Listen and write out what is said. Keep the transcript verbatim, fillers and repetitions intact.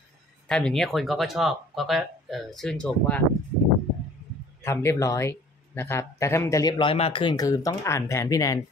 ทำอย่างเงี้ยคนเขาก็ชอบเขาก็เออชื่นชมว่า ทำเรียบร้อยนะครับ แต่ถ้ามันจะเรียบร้อยมากขึ้น คือต้องอ่านแผนพี่แนน